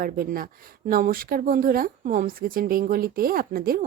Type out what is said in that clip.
পারবেন না। নমস্কার বন্ধুরা, মমস কিচেন বেঙ্গলিতে আপনাদের